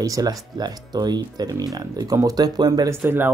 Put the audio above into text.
Ahí se la estoy terminando. Y como ustedes pueden ver, esta es la